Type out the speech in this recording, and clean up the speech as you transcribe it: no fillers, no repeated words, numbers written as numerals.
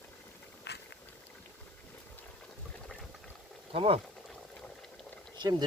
Tamam. Şimdi.